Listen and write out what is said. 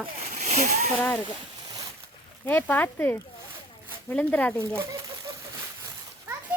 சூப்பராக இருக்கும். ஏய் பார்த்து விழுந்துடாதீங்க.